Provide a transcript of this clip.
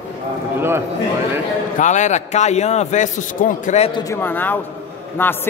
Continua. Galera, Caian versus Concreto de Manaus na